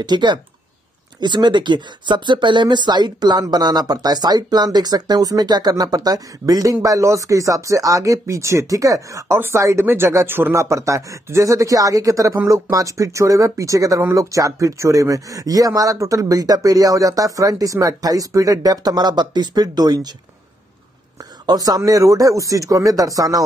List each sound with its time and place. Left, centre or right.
0.0 s speech: right
9.3 s speech: right
10.6 s speech: right
21.5 s speech: right